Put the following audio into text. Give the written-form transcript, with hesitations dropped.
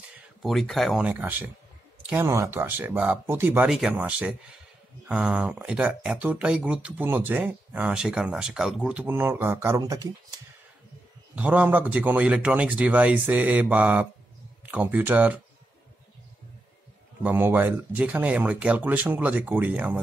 পরীক্ষায় অনেক আসে। কেন এত আসে বা প্রতিবারই কেন আসে? এটা এতটাই গুরুত্বপূর্ণ যে সেই কারণে আসে। গুরুত্বপূর্ণ কারণটা কি? ধরো আমরা যে কোনো ইলেকট্রনিক্স ডিভাইসে বা কম্পিউটার বা মোবাইল, যেখানে আমরা ক্যালকুলেশনগুলো যে করি, আমরা।